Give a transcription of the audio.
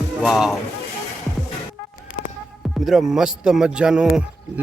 વાવ મિત્રો, મસ્ત મજાનું.